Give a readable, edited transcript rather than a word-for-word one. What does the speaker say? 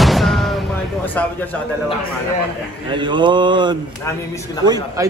Sa mga kong asawa dyan, sa dalawang anak ko. Ayun. Nami-miss ko na kayo. Uy, ay.